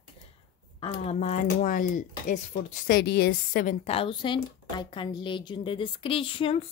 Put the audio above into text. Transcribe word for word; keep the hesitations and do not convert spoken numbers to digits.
A manual is for series seven thousand. I can let you in the descriptions.